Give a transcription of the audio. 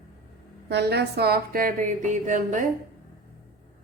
നല്ല സോഫ്റ്റായിട്ട് കിട്ടിയിട്ടുണ്ട്.